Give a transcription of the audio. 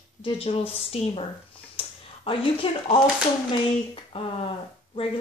Digital steamer. You can also make regular.